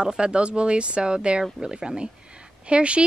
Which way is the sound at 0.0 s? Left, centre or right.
Right.